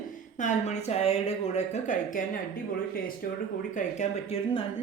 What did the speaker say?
4 മണി ചായയുടെ കൂടെയൊക്കെ കഴിക്കാൻ അടിപൊളി ടേസ്റ്റോട് കൂടി കഴിക്കാൻ പറ്റിയൊരു നല്ല